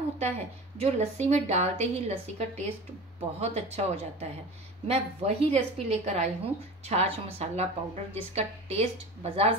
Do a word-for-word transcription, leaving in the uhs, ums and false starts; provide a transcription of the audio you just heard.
होता है जो लस्सी में डालते ही लस्सी का टेस्ट बहुत अच्छा हो जाता है। मैं वही रेसिपी लेकर आई हूँ, छाछ मसाला पाउडर, जिसका टेस्ट बाजार।